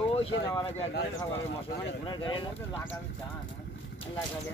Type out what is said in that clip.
ওই সে যাওয়া লাগবে একজনের খাবারের মশলা মানে ঘোড়ার গাড়ি লাগাবে।